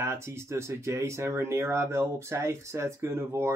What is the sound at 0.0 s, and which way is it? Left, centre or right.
Speech, right.